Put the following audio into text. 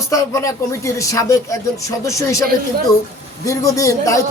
ব্যবস্থাপনা কমিটির সাবেক একজন সদস্য হিসাবে কিন্তু দীর্ঘদিন দায়িত্ব।